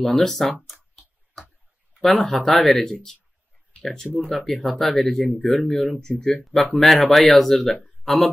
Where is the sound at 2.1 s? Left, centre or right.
Centre.